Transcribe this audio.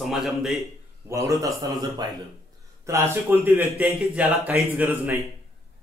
समाजामध्ये वावरत असताना जर पाहिलं तर अशी कोणती व्यक्ती आहे की ज्याला काहीच गरज नाही?